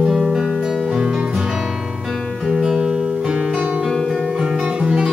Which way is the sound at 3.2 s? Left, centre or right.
Right.